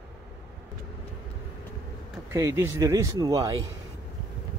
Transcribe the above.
Okay, this is the reason why.